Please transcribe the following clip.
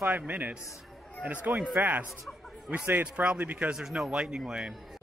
5 minutes, and it's going fast. We say it's probably because there's no lightning lane.